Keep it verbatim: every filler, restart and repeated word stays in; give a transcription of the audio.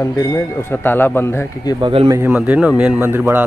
मंदिर में उसका ताला बंद है क्योंकि बगल में ही मंदिर ना, मेन मंदिर बड़ा।